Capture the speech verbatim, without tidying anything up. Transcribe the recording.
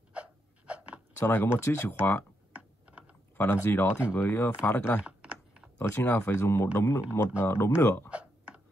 Trong này có một chiếc chìa khóa. Phải làm gì đó thì mới phá được cái này. Đó chính là phải dùng một đống một đốm lửa.